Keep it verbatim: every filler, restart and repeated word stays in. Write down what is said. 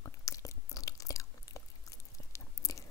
Ciao.